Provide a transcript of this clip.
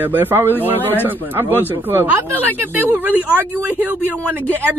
Yeah, but if I really want to go to, I'm going to the club. I feel like if they were really arguing, he'll be the one to get every.